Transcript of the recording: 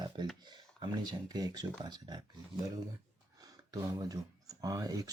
આપેલી, આમની સંખ્યા 165 આપેલી, બરાબર? તો હવે જો આ એક.